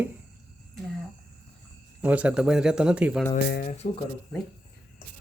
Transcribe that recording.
હા. વરસાદ તો બંધ રહેતો નથી, પણ હવે શું કરું નહીં.